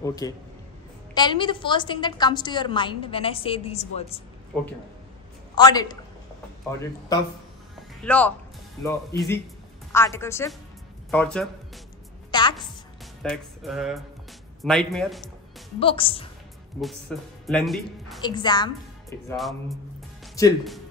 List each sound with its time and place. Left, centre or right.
0.0 s a man's voice: centre
5.5 s a man's voice: centre
8.0 s a woman's voice: centre
12.3 s music: centre
13.2 s speech: centre
15.8 s a woman's voice: centre
17.1 s speech: centre
18.2 s a woman's voice: centre